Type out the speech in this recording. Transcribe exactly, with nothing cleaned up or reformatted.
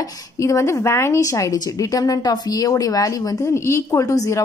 இது வந்து வேனிஷ் ஆயிடுச்சு. டிட்டர்மினன்ட் ஆஃப் ஏ உடைய வேல்யூ வந்து equal to zero.